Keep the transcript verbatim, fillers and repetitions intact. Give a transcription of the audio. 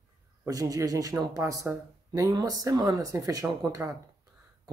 Hoje em dia a gente não passa nenhuma semana sem fechar um contrato.